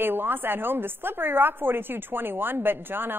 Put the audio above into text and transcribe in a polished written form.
A loss at home to Slippery Rock 42-21, but John L.